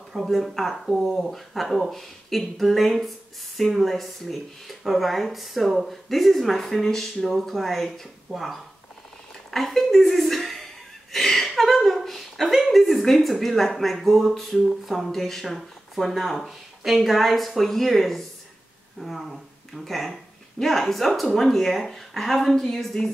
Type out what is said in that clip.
Problem at all, at all. It blends seamlessly. All right, so this is my finished look. Like, wow, I think this is I don't know, I think this is going to be like my go-to foundation for now. And guys, for years, oh, okay, yeah, it's up to 1 year I haven't used this.